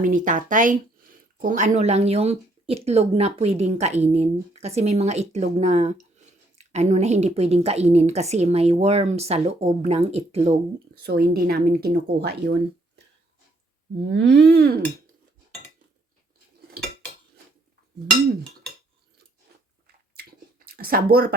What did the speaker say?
Ni tatay kung ano lang yung itlog na pwedeng kainin. Kasi may mga itlog na ano na hindi pwedeng kainin kasi may worm sa loob ng itlog. So hindi namin kinukuha yun. Sabor.